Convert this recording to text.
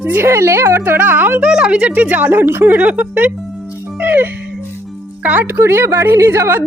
জেলে ওর তোরা আম তোল, আমি যেটি জ্বালন কুড়ো। কাঠ কুড়িয়ে বাড়ি নিয়ে যাওয়ার।